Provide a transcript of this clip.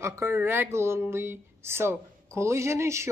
Occur regularly, so collision.